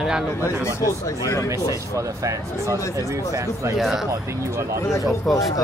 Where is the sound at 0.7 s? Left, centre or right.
Left.